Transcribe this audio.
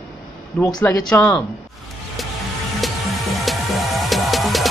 It works like a charm.